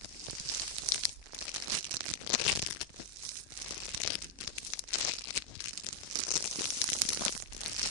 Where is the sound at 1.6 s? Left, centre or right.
Right.